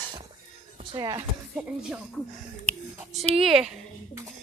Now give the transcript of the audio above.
So yeah. So yeah.